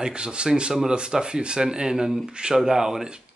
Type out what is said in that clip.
Because I've seen some of the stuff you've sent in and showed out, and it's